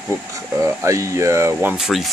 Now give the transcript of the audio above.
Book A134.